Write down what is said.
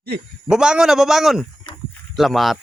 Babangon na, babangon. Salamat.